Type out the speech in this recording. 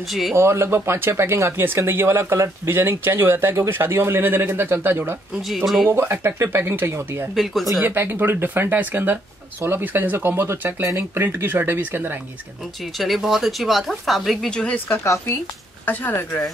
और लगभग 5-6 पैकिंग आती है इसके अंदर। ये वाला colour designing change हो जाता है क्योंकि शादियों में लेने देने के अंदर चलता है जोड़ा, तो लोगों को अट्रैक्टिव पैकिंग चाहिए होती है। बिल्कुल। तो ये पैकिंग थोड़ी डिफरेंट है इसके अंदर। 16 पीस का जैसे कॉम्बो, तो check lining print की शर्टें भी इसके अंदर आएंगी इसके अंदर। जी चलिए, बहुत अच्छी बात है। फैब्रिक भी जो है इसका काफी अच्छा लग रहा है।